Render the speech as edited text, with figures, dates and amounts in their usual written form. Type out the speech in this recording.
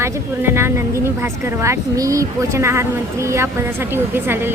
माझे पूर्ण नाव नंदिनी भास्कर वाट. मी पोषण आहार मंत्री या पदासाठी उभे झालेले.